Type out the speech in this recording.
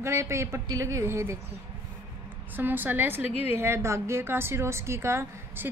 गले पे ये पट्टी लगी हुई है, देखो समोसा लेस लगी हुई है, धागे का सिरोस्की का।